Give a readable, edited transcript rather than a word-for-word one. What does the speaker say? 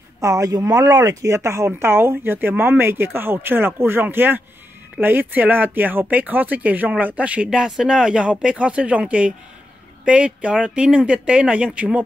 Dù món lo là chỉ ta hồn tàu giờ tiền món mẹ chỉ có hậu chơi là cô rong thế lấy tiền là tiền hậu bé khó sẽ chỉ rong lại ta chỉ đa số nào giờ hậu bé khó sẽ rong chỉ bé cho tí nâng tiền tế nóยังchỉ mua.